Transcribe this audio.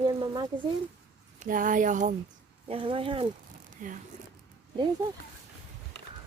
Je mama gezien? Ja, jouw hand. Ja, mijn hand. Ja. Deze?